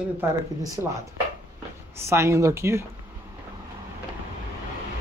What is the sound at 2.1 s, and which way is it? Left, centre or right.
Speech, centre.